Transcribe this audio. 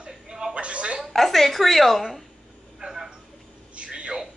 What you say? I said Creole. Trio.